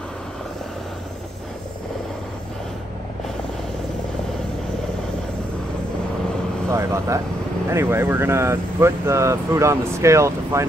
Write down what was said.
Sorry about that. Anyway, we're gonna put the food on the scale to find